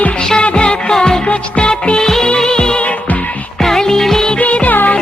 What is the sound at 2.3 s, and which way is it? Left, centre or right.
Music, left.